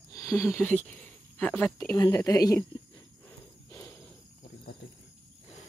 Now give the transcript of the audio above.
Pati man na yun. Pati.